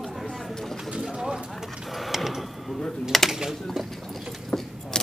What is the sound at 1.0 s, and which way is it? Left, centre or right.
Bird, centre.